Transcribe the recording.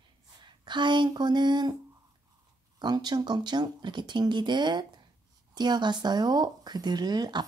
카앤코는 껑충껑충 이렇게 튕기듯 뛰어갔어요. 그들을.